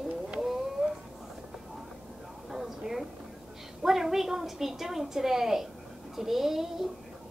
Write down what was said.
That was weird. What are we going to be doing today? Today?